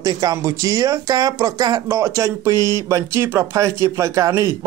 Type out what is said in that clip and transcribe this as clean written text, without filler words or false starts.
ទេសកម្ពុជា។ ការប្រកាសដកចេញពីបញ្ជីប្រផេះជាផ្លូវការនេះ។